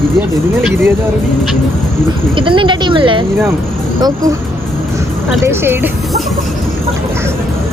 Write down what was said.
ഇത് നിന്റെ ടീമല്ലേ? നോക്കൂ, അതേ ഷെയ്ഡ്.